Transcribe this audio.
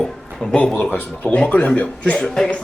그럼 먹어보도록 하겠습니다. 도고 막걸리 한 병 주시죠. 네, 알겠습니다.